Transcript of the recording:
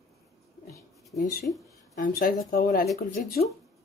ماشي، أنا مش عايزه أطول عليكم الفيديو.